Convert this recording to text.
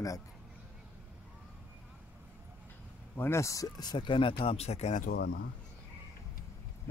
هناك. وهنا سكنات، هم سكنات ورانا.